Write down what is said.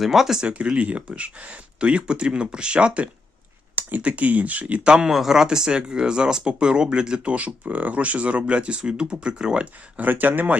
Займатися, як і релігія пише, то їх потрібно прощати і таке інше. І там гратися, як зараз попи роблять для того, щоб гроші заробляти і свою дупу прикривати, граття немає.